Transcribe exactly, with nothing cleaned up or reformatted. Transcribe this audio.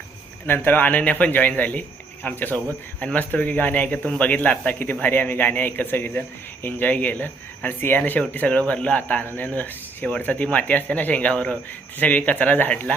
नंतर अनन्या पण जॉईन झाली आमच्यासोबत आणि मस्तपैकी गाणे ऐकत, तुम्ही बघितलं आता किती भारी आम्ही गाणे ऐकत सगळेजण एन्जॉय केलं. आणि सियाने शेवटी सगळं भरलं. आता अनन्यानं शेवटचा ती माती असते ना शेंगावर, ती सगळी कचरा झाडला.